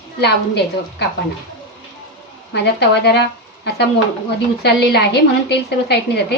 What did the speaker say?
लावून द्यायचं कापाना. माझा तवा जरा असा मध्ये उचललेला आहे म्हणून तेल सर्व साईडने जाते.